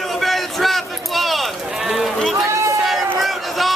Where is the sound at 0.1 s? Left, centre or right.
Centre.